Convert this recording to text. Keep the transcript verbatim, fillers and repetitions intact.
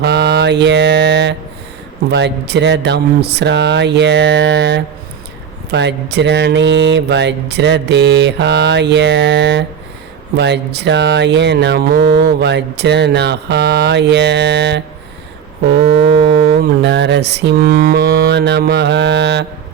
வஜ்ரதம்ஸ்ராய வஜ்ரணே வஜ்ரதேகாய வஜ்ராய நமோ வஜ்ரநகாய. ஓம் நரசிம்மா நமஹ.